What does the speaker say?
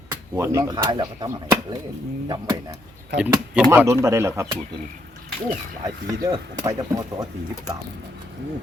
งวดนี้ น้องขายแล้วก็ทำให้เลยจำไว้นะ ประมาณโดนไปได้แล้วครับสูตรตัวนี้ โอ้หลายปีเด้อผมไปแต่พศ43